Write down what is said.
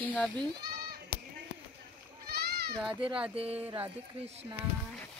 अभी। राधे राधे, राधे कृष्णा।